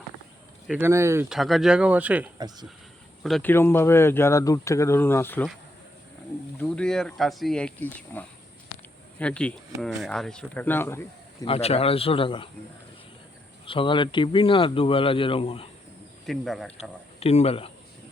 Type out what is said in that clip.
এখানে থাকার জায়গাও আছে? আছে। ওটা কীরমভাবে যারা দূর থেকে ধরুন আসলো? দূরে আর কাছে একই সমান। একই? 250 টাকা না, করে তিন বেলা। আচ্ছা, 250 টাকা সকালে টিফিন আর দুবেলা যেরকম হয়। তিন বেলা খাওয়া। তিনবেলা।